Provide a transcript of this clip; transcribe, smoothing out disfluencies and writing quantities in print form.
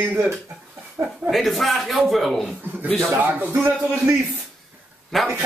Nee, daar vraag je ook wel om. Dus Jacob, doe dat toch eens lief. Nou, Ik